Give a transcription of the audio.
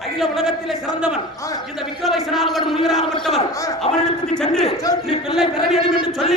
அகில உலகத்திலே சிறந்தவன் இந்த விக்ரவைசனாகப்பட்ட முனிவராகப்பட்டவர். அவனிடத்துக்கு சென்று நீ பிள்ளை பெற வேண்டும் என்று சொல்லி.